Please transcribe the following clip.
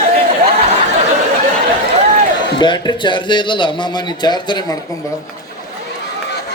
Battery ಚಾರ್ಜೇ ಇಲ್ಲಲ್ಲ ಮಾಮ, ನೀ ಚಾರ್ಜರೇ ಮಾಡ್ಕೊಂಬ.